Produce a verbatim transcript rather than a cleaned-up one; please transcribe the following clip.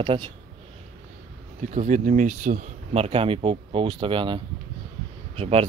Tylko w jednym miejscu markami poustawiane, że bardzo.